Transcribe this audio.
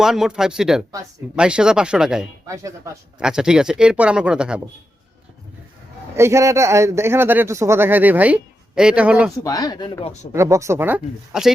1 মোট 5 সিটার 22,500 টাকায়। 22,500। আচ্ছা ঠিক আছে, এরপর আমরা কোনো দেখাবো। এইখানে একটা, এখানে দাঁড়িয়ে একটা সোফা দেখাই দিই ভাই। এইটা হলো সোফা, হ্যাঁ, এটা হলো বক্স সোফা। এটা বক্স সোফা না? আচ্ছা।